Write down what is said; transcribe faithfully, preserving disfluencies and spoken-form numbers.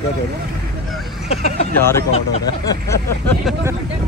क्या कहना यार, रिकॉर्ड हो रहा है।